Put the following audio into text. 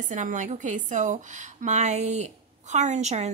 And I'm like, okay, so my car insurance.